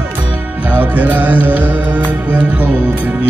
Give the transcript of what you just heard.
How could I hurt when holding you?